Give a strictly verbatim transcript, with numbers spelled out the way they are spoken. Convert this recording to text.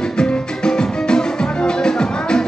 Con la palma de la mano.